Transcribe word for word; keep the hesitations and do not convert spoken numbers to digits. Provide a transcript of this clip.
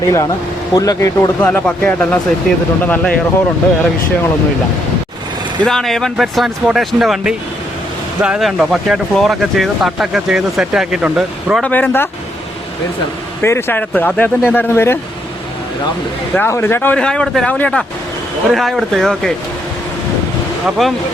അടിയിലാണ്. പുല്ലൊക്കെ ഇട്ട് കൊടുത്ത് നല്ല പക്കയായിട്ടെല്ലാം സെറ്റ് ചെയ്തിട്ടുണ്ട്. നല്ല എയർ ഹോളുണ്ട്, വേറെ വിഷയങ്ങളൊന്നുമില്ല. ഇതാണ് A one pets ട്രാൻസ്പോർട്ടേഷന്റെ വണ്ടി. ഇതായത് കണ്ടോ, പക്കയായിട്ട് ഫ്ലോറൊക്കെ ചെയ്ത് തട്ടൊക്കെ ചെയ്ത് സെറ്റ് ആക്കിയിട്ടുണ്ട്. ബ്രോയുടെ പേരെന്താ? പേര് ശരത്ത്. അദ്ദേഹത്തിന്റെ എന്തായിരുന്നു പേര്? രാഹുൽ. രാഹുൽ ചേട്ടാ, ഒരു ഹായ് കൊടുത്തേ. രാഹുൽ ചേട്ടാ, ഒരു ഹായ് കൊടുത്തേ. ഓക്കെ, അപ്പം.